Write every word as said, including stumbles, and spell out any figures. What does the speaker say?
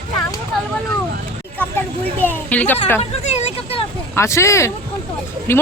Helicopter ঘুরবে। Helicopter. আমার কাছে হেলিকপ্টার আছে। আছে। Remote control.